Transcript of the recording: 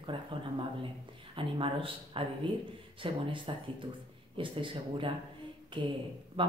Corazón amable. Animaros a vivir según esta actitud y estoy segura que vamos.